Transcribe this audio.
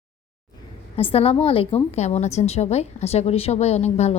আসসালামু আলাইকুম, কেমন আছেন সবাই? আশা করি সবাই অনেক ভালো।